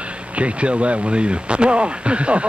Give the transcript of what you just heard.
Can't tell that one either. No.